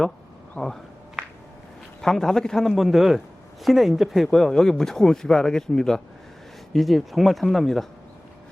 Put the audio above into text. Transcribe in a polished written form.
방 5개 타는 분들 시내 인접해 있고요. 여기 무조건 오시기 바라겠습니다. 이 집 정말 탐납니다.